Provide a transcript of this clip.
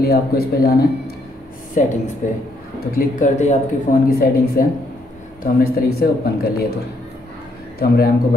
लिए आपको इस पर जाना है सेटिंग्स पे। तो क्लिक करते ही आपके फ़ोन की सेटिंग्स है, तो हमने इस तरीके से ओपन कर लिया। तो हम रैम को।